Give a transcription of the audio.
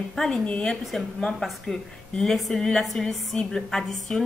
Pas linéaire tout simplement parce que la cellule cible additionne.